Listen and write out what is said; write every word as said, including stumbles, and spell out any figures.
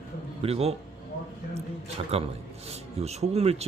그리고 잠깐만, 이거 소금을 찍.